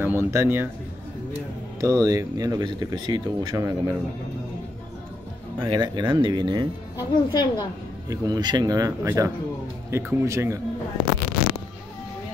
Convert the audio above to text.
Montaña. Todo de. Mirá lo que es este quesito. Ya me voy a comer uno. Ah, grande viene, ¿eh? Es un Jenga. Es como un Jenga, ¿verdad? Ahí está. Es como un Jenga.